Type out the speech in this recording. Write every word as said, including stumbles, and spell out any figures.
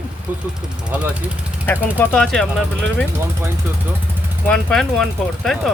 খুব সুস্থ, ভালো আছি। এখন কত আছে আপনার bilirubin? One point চোদ্দো। One point one four, তাই তো?